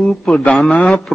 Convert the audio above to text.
ডানা।